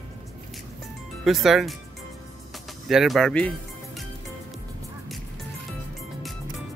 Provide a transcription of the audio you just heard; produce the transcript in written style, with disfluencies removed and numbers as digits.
Whose turn? The other Barbie?